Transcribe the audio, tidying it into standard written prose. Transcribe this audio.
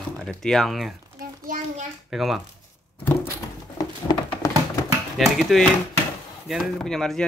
Ada tiangnya. Ada tiangnya. Pegang, Bang. Jangan digituin. Jangan, itu punya Marzia.